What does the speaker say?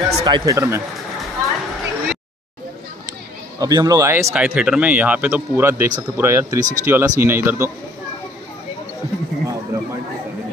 Sky theatre में। अभी हम लोग आए स्काई थिएटर में। यहाँ पे तो पूरा देख सकते हो, पूरा यार 360 वाला सीन है इधर तो।